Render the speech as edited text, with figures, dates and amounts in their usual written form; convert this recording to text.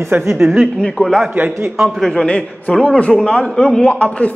Il s'agit de Luc Nicolaï qui a été emprisonné, selon le journal, un mois après.